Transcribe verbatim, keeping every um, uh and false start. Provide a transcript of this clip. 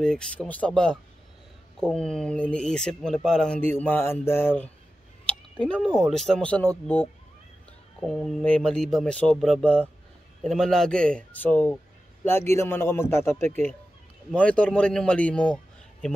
Weeks. Kamusta ba? Kung iniisip mo na parang hindi umaandar, tingnan mo, lista mo sa notebook kung may mali ba, may sobra ba. Yan naman lagi eh. So, lagi lang man ako magtatapik eh. Monitor mo rin yung mali mo.